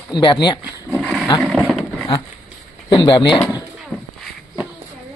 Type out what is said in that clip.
แบบนี้ อ่ะ อ่ะ ขึ้นแบบนี้